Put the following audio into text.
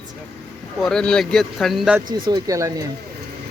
पोरांनी लगेच थंडाची सोय केला नाही.